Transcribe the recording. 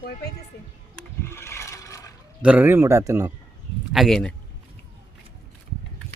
ভয় পাইতেছে। ধরো রিমোট হাতে নাও, আগে না।